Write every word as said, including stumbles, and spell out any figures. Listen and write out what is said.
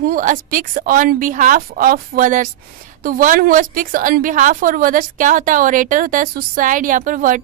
Who speaks on behalf of others. तो one who speaks on behalf of others क्या होता है? Orator होता है। सुसाइड यहाँ पर।